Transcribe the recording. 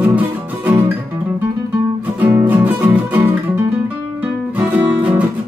(no speech)